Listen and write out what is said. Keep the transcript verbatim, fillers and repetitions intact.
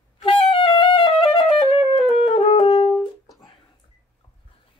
(no speech)